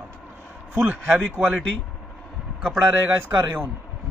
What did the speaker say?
Full heavy quality कपड़ा रहेगा इसका रेयोन।